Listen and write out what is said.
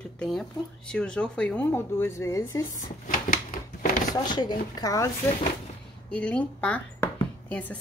Tempo, se usou foi uma ou duas vezes. É só chegar em casa e limpar. Tem essas.